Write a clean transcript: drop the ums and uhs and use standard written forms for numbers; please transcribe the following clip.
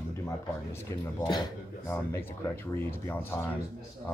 Do my part, just get in the ball, make the correct reads, be on time.